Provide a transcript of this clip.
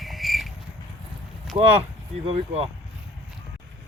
ক কি কবি ক।